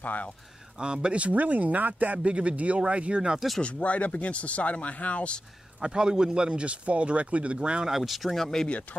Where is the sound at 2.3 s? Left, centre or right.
Right.